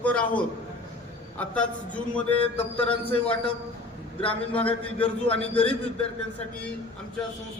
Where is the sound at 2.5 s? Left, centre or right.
Left.